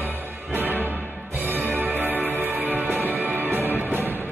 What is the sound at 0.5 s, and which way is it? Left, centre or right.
Music, right.